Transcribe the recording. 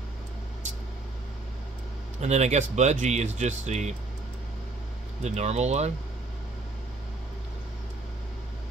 And then I guess Budgie is just the normal one.